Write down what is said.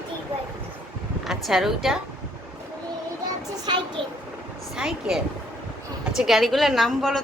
আচ্ছা, আর ওইটা? এটা হচ্ছে সাইকেল। সাইকেল। আচ্ছা, গাড়িগুলোর নাম বলো।